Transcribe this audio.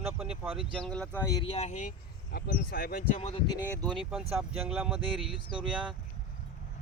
पूर्णपणे फॉरेस्ट जंगलाचा एरिया आहे. आपण साहेबांच्या मदतीने दोन्ही पण साप जंगलामध्ये रिलीज करूया.